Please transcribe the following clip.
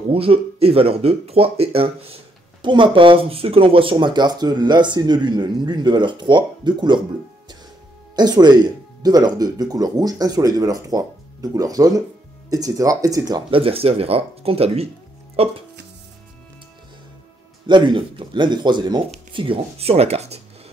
Rouge et valeur 2, 3 et 1. Pour ma part, ce que l'on voit sur ma carte, là c'est une lune de valeur 3 de couleur bleue. Un soleil de valeur 2 de couleur rouge, un soleil de valeur 3 de couleur jaune, etc., etc. L'adversaire verra, quant à lui, hop, la lune, donc l'un des trois éléments figurant sur la carte.